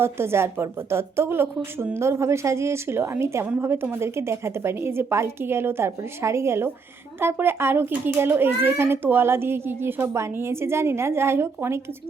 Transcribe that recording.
তত্ত্ব যাওয়ার পর্ব তত্ত্বগুলো খুব সুন্দরভাবে সাজিয়েছিল, আমি তেমনভাবে তোমাদেরকে দেখাতে পারিনি। এই যে পালকি গেল, তারপরে শাড়ি গেল, তারপরে আরও কী কী গেল। এই যে এখানে তোয়ালা দিয়ে কী কী সব বানিয়েছে জানি না, যাই হোক অনেক কিছু।